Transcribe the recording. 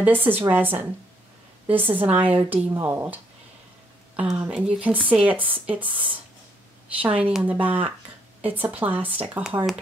This is resin. This is an IOD mold. And you can see it's shiny on the back. It's a plastic, a hard